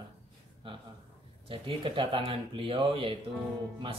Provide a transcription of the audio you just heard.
Jadi kedatangan beliau yaitu Mas.